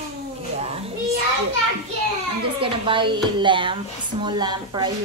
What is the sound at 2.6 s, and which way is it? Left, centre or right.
Speech, centre.